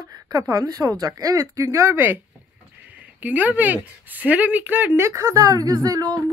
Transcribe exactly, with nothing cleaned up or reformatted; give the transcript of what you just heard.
kapanmış olacak. Evet Güngör Bey. Güngör Bey, Evet. Seramikler ne kadar güzel olmuş.